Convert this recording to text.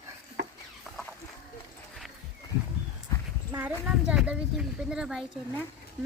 મારું નામ જાદવવિધિ ભૂપેન્દ્રભાઈ છે. મેં